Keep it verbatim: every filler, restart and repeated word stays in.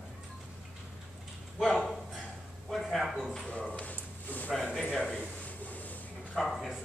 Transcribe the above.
Well, what happens, uh, through planning, they have a comprehensive.